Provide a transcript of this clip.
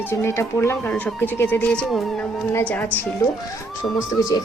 এই জন্য এটা পরলাম, কারণ সব কিছু কেচে দিয়েছি, ওড়না মোড়না যা ছিল সমস্ত কিছু।